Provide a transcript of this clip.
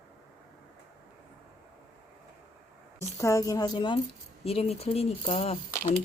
비슷하긴 하지만 이름이 틀리니까 안.